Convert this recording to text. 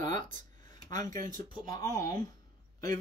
That, I'm going to put my arm over.